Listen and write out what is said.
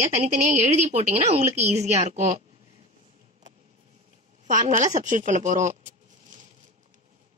தனித்தனியாக எழுதி போட்டிங்கன்னா உங்களுக்கு ஈஸியாக இருக்கும். ஃபார்முலால சப்ஸ்டியூட் பண்ண போகிறோம்.